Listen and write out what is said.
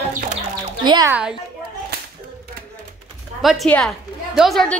Yeah. But yeah, those are the